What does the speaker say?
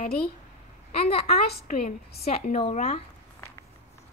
Eddie. And the ice cream, said Nora.